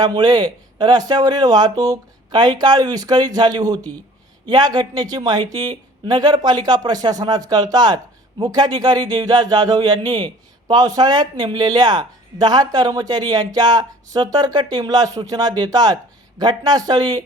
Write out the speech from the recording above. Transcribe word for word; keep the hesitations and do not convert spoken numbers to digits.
त्यामुळे रस्त्यावरील वाहतूक काही काळ विस्कळीत झाली होती. या घटनेची माहिती नगरपालिका प्रशासनास कळताच मुख्याधिकारी देविदास जाधव यांनी पावसाळ्यात नेमलेल्या दहा कर्मचारी यांच्या सतर्क टीमला सूचना देताच घटनास्थळी.